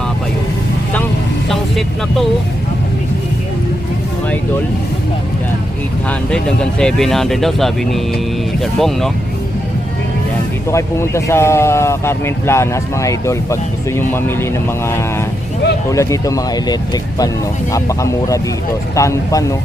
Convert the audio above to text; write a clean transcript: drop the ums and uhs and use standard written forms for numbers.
Mga bayo. Isang set na to, oh. Mga idol. Yan, 800 hanggang 700 daw sabi ni Sir Bong, no? Yan, dito kayo pumunta sa Carmen Planas, mga idol, pag gusto nyo mamili ng mga tulad nito, mga electric fan, no? Napakamura dito. Stand fan, no?